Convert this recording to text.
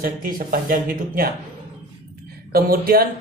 Rezeki sepanjang hidupnya. Kemudian